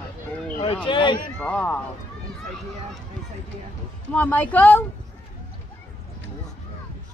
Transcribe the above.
All right, Jay. Nice ball. Nice idea. Nice idea. Come on, Michael.